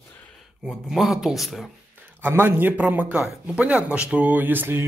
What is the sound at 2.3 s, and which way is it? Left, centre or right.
A man's voice, right.